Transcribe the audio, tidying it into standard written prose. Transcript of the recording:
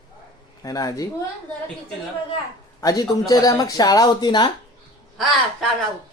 है ना आजी? जरा खिचडी बघा. आजी, तुमच्या टायमात शाळा होती ना? हा, शाळा होती.